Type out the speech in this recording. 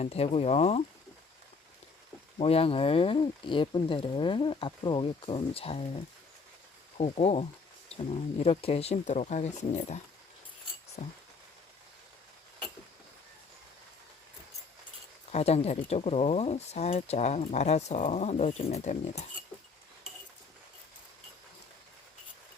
되고요. 모양을 예쁜 데를 앞으로 오게끔 잘 보고 저는 이렇게 심도록 하겠습니다. 그래서 가장자리 쪽으로 살짝 말아서 넣어주면 됩니다.